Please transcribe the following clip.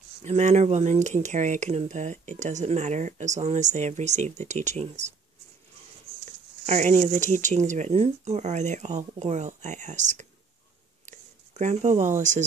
A man or woman can carry a Chanunpa, it doesn't matter, as long as they have received the teachings. Are any of the teachings written, or are they all oral, I ask. Grandpa Wallace's